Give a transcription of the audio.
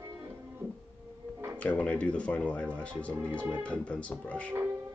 And when I do the final eyelashes, I'm going to use my pen pencil brush.